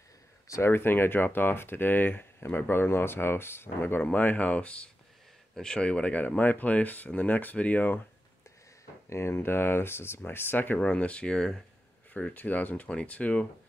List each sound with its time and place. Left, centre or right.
0.7 s speech: left
4.0 s speech: left
9.1 s speech: left
10.9 s speech: left
12.4 s speech: left